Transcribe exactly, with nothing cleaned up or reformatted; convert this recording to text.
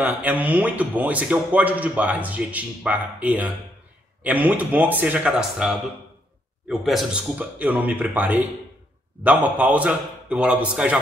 É muito bom, esse aqui é o código de barras, G T I N barra E A N. É muito bom que seja cadastrado. Eu peço desculpa, eu não me preparei. Dá uma pausa, eu vou lá buscar e já.